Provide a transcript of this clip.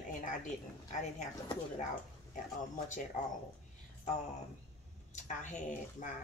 And I didn't have to pull it out much at all. I had my